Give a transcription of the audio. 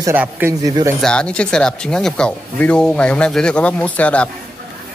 Xe đạp kênh review đánh giá những chiếc xe đạp chính hãng nhập khẩu. Video ngày hôm nay em giới thiệu các bác mẫu xe đạp.